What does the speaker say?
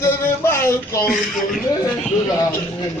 Je vais mal contrôler de la.